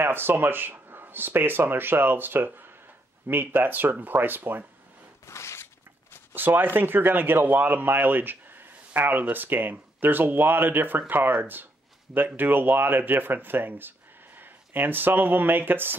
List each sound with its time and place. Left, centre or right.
0.0 s speech: right
5.2 s a sound: left
6.3 s speech: right